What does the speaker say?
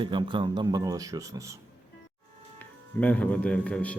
Telegram kanalından bana ulaşıyorsunuz. Merhaba değerli kardeşlerim.